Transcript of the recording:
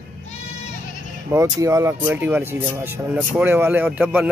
बहुत ही आला क्वालिटी वाली चीज़ है माशाल्लाह, नकोड़े वाले और डबल।